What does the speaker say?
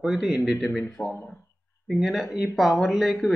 അപ്പോൾ ഇത് ഇൻഡിറ്റർമിനേറ്റ് ഫോമാണ്. ഇങ്ങനെ ഈ പവറിലേക്ക്.